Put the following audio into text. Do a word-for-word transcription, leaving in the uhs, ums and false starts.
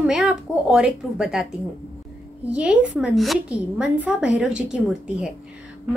मैं आपको और एक प्रूफ बताती हूँ। ये इस मंदिर की मनसा भैरव जी की मूर्ति है।